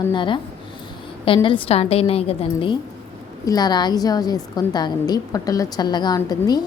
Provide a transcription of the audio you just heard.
బాగున్నారా? ఎండలు స్టార్ట్ అయినాయి కదండి. ఇలా రాగి జావ చేసుకొని తాగండి, పొట్టలో చల్లగా ఉంటుంది.